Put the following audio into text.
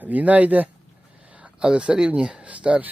Війна йде, але все рівні старші.